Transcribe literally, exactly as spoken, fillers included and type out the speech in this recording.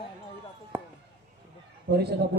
परेशाचा.